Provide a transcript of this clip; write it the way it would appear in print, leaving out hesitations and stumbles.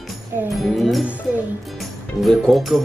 É, não sei. Vamos ver qual que eu